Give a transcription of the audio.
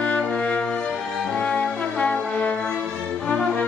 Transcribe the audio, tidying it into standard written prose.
(no speech)